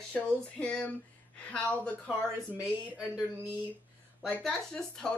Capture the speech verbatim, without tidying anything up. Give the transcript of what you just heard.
Shows him how the car is made underneath. Like, that's just totally.